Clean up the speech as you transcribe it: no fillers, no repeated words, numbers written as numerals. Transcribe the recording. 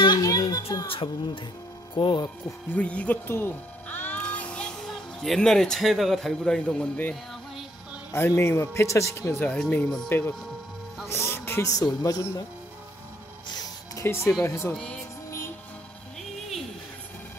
좀 잡으면 될 것 같고, 이것도 옛날에 차에다가 달고 다니던 건데 알맹이만 폐차시키면서 알맹이만 빼갖고 케이스 얼마 줬나? 케이스에다 해서.